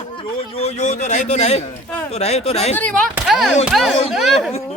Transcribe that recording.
อยู่ ตัวไหน ตัวไหน ตัวไหน ตัวไหน ตัวนี้บ่ เออ อยู่ อยู่